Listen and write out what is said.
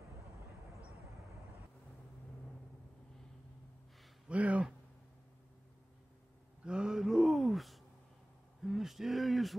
Well, God moves in mysterious